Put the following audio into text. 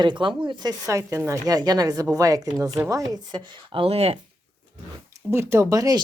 Рекламую цей сайт, я навіть забуваю, як він називається, але будьте обережні.